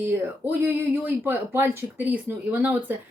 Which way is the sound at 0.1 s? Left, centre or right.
Right.